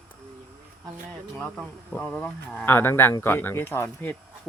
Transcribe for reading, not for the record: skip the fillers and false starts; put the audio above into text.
ขั้นแรกของเราต้องหา เอาดังๆก่อน เกสรเพศ